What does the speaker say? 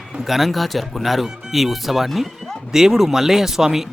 ఘనంగా జరుపుకున్నారు. ఈ ఉత్సవాన్ని దేవుడు మల్లయ్య స్వామి.